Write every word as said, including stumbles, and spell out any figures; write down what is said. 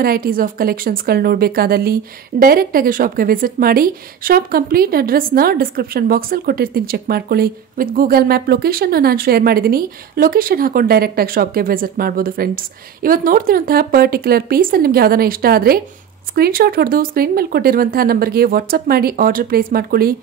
Varieties of ಕಲೆಕ್ಷನ್ಸ್ಗಳು ನೋಡಬೇಕಾದಲ್ಲಿ ಡೈರೆಕ್ಟಾಗಿ ಶಾಪ್ಗೆ visit ಮಾಡಿ. ಶಾಪ್ ಕಂಪ್ಲೀಟ್ ಅಡ್ರೆಸ್ನ ಡಿಸ್ಕ್ರಿಪ್ಷನ್ ಬಾಕ್ಸಲ್ಲಿ ಕೊಟ್ಟಿರ್ತೀನಿ, ಚೆಕ್ ಮಾಡ್ಕೊಳ್ಳಿ. With Google map location ನಾನು ಶೇರ್ ಮಾಡಿದ್ದೀನಿ, ಲೊಕೇಶನ್ ಹಾಕೊಂಡು ಡೈರೆಕ್ಟಾಗಿ ಶಾಪ್ಗೆ ವಿಸಿಟ್ ಮಾಡ್ಬೋದು ಫ್ರೆಂಡ್ಸ್. ಇವತ್ತು ನೋಡ್ತಿರುವಂತಹ ಪರ್ಟಿಕ್ಯುಲರ್ ಪೀಸಲ್ಲಿ ನಿಮ್ಗೆ ಯಾವ್ದಾನ ಇಷ್ಟ ಆದರೆ ಸ್ಕ್ರೀನ್ಶಾಟ್ ಹೊಡೆದು ಸ್ಕ್ರೀನ್ ಮೇಲೆ ಕೊಟ್ಟಿರುವಂತಹ ನಂಬರ್ಗೆ ವಾಟ್ಸಪ್ ಮಾಡಿ ಆರ್ಡರ್ ಪ್ಲೇಸ್ ಮಾಡ್ಕೊಳ್ಳಿ.